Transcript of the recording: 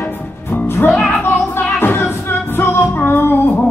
Drive all night listening to the blues.